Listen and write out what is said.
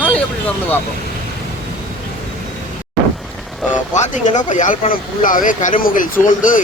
எப்படி திறந்து பார்ப்போம். பார்த்தீங்கன்னா இப்போ யாழ்ப்பாணம் ஃபுல்லாகவே கருமுகில் சூழ்ந்து.